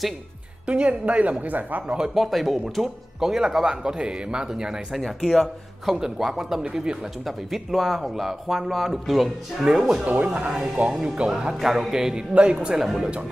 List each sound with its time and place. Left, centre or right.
0.7 s a man's voice: right
2.1 s speech: centre
4.9 s speech: centre
5.9 s speech: centre
7.2 s speech: centre
10.0 s a man's voice: right
10.5 s speech: centre